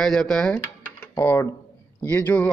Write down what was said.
जाता है। और ये जो।